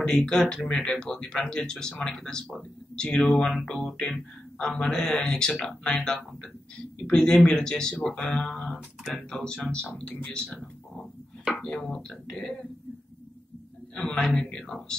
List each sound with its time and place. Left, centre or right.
0.0 s speech: centre
11.6 s speech: centre
13.9 s speech: centre